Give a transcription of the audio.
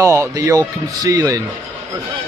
Art that you're concealing.